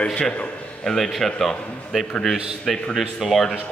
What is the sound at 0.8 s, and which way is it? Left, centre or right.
A man's voice, centre.